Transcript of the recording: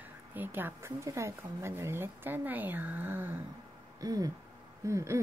애기 아픈 줄 알고 엄마 놀랬잖아요. 응, 응, 응.